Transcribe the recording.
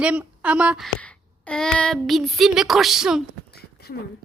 Ama binsin ve koşsun. Tamam.